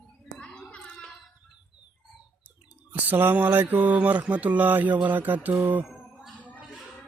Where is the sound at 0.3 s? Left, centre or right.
Centre.